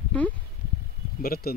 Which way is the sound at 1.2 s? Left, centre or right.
Left.